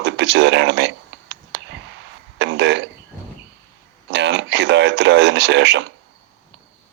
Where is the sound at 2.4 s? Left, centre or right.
Right.